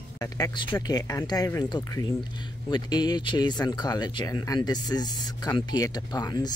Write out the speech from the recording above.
That Extra Care anti-wrinkle cream with AHAs and collagen, and this is compared to Pond's.